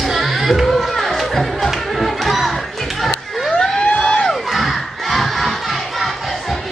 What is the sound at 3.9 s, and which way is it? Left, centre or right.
Music, left.